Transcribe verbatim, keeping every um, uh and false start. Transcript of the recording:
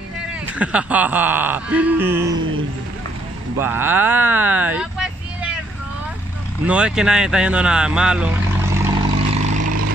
Bye. No, pues sí, del rostro. No es que nadie está haciendo nada malo.